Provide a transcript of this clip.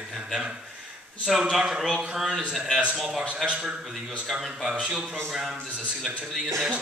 Pandemic. So Dr. Earl Kern is a smallpox expert with the U.S. government BioShield program. This is a selectivity index.